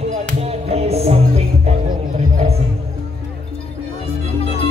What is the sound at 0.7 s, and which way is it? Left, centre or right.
Music, right.